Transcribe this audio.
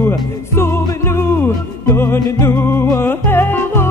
Sauvez-nous, donnez-nous un héros.